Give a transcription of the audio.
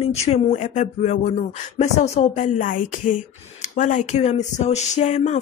Nkyerɛmu ɛbɛbrɛ wo no, mɛsɛ wo sɛ wobɛ like, wa like wie a, mesrɛ wo share ma.